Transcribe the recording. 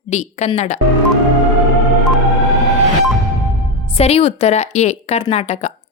D Kannada. ಸರಿ ಉತ್ತರ A Karnataka.